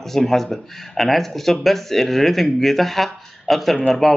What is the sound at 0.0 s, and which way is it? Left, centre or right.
Speech, centre.